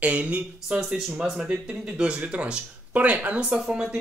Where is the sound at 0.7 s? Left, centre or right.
Centre.